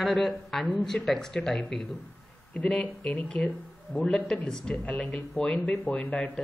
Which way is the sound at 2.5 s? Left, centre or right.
Centre.